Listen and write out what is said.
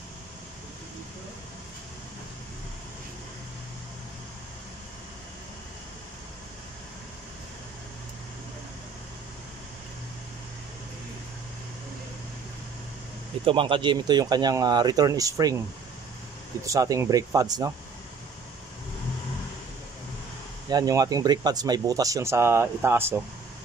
Ito mga ka-GM, ito yung kanyang return spring dito sa ating brake pads, no? Yan, yung ating brake pads may butas yun sa itaas, oh.